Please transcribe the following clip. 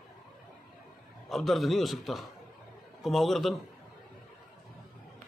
अब दर्द नहीं हो सकता। घुमाओ गर्दन।